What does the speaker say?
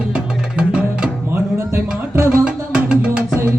இந்த மானுடத்தை மாற்ற வந்த மணியோசை.